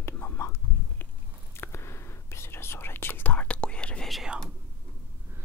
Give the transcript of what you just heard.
Ama bir süre sonra cilt artık uyarı veriyor.